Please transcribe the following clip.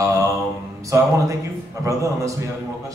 So I want to thank you, my brother, unless we have any more questions.